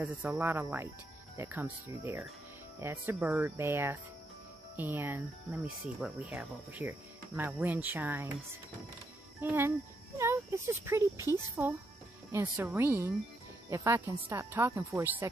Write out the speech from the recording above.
It's a lot of light that comes through there. That's the bird bath. And let me see what we have over here. My windchimes. And, you know, it's just pretty peaceful and serene. If I can stop talking for a second.